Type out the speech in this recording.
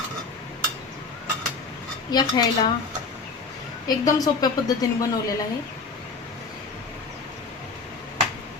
या खायला एकदम सोप्या पद्धतीने बनवलेलं आहे.